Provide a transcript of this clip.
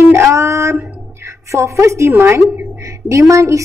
For first demand, demand is